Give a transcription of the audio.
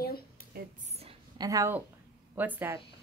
It's, and how, what's that?